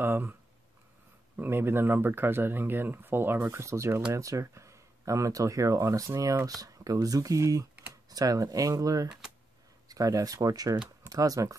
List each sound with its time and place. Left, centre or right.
0.0 s speech: right
3.4 s speech: right